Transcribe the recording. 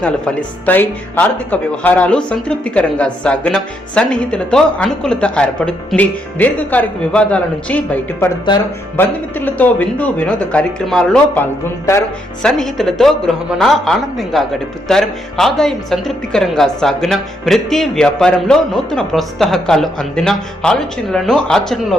ఫలిస్తాయి. ఆర్థిక వ్యవహారాలు సంతృప్తికరంగా సాగున. సన్నిహితులతో అనుకూలత ఏర్పడుతుంది. దీర్ఘకాలిక వివాదాల నుంచి బయటపడతారు. బంధుమిత్రులతో విందు వినోద కార్యక్రమాలలో పాల్గొంటారు. సన్నిహితులతో గృహమున ఆనందంగా గడుపుతారు. ఆదాయం సంతృప్తికరంగా సాగున. వృత్తి వ్యాపారంలో నూతన ప్రోత్సాహకాలు అందిన. ఆలోచనలను ఆచరణలో.